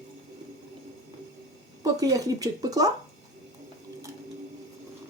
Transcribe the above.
Поки я хлібчик пекла,